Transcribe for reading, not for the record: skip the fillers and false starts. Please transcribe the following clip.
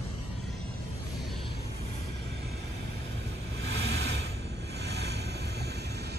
(no speech)